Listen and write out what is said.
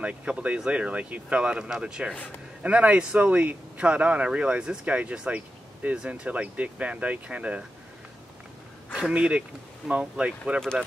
Like a couple days later, like he fell out of another chair. And then I slowly caught on. I realized this guy just like is into like Dick Van Dyke kind of comedic, like whatever.